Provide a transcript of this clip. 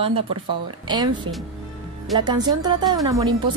Banda, por favor. En fin. La canción trata de un amor imposible.